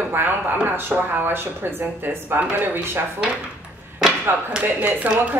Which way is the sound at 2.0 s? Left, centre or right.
Right.